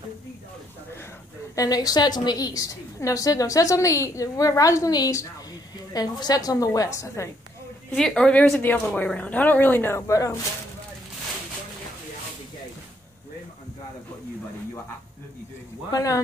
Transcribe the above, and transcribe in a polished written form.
And it sets on the east. No, sets on the east, rises on the east, and sets on the west, I think. Or is it the other way around? I don't really know, but.